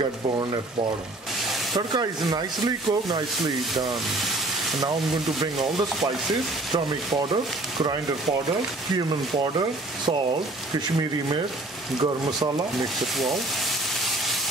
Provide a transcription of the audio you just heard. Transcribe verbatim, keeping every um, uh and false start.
Get burned at bottom. Tadka is nicely cooked, nicely done. And now I'm going to bring all the spices, turmeric powder, coriander powder, cumin powder, salt, Kashmiri mirch, garam masala, mix it well.